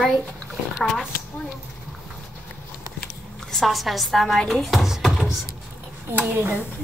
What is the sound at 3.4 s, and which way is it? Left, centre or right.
Speech, centre.